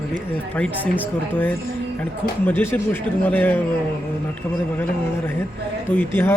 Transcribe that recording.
Fight scenes करतो आहेत आणि खूप मजेशीर गोष्टी तुम्हाला या नाटकामध्ये बघायला मिळणार आहेत. तो इतिहास.